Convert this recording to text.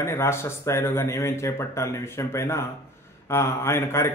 రాష్ట్ర స్థాయిలో కానీ ఏమేమి చేపట్టాలనే విషయం పైన ఆయన.